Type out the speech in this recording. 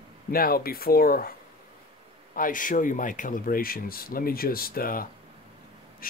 Now, before I show you my calibrations, let me just